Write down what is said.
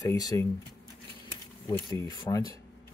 Facing with the front.